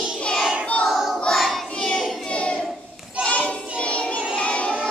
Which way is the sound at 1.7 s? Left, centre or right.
Centre.